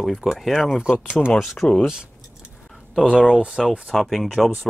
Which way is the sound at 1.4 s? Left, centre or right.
Centre.